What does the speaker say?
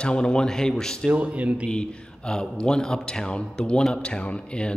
Uptown 101. Hey, we're still in the One Uptown, in.